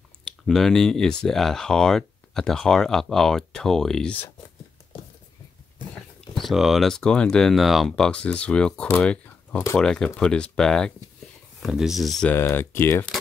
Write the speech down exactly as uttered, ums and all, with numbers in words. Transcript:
Learning is at heart, at the heart of our toys. So let's go ahead and uh, unbox this real quick. Hopefully I can put this back. And this is a gift.